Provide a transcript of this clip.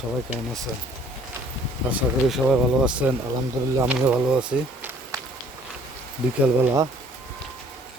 সবাই কেমন আছেন? আশা করি সবাই ভালো আছেন। আলহামদুলিল্লাহ, আমিও ভালো আছি। বিকালবেলা।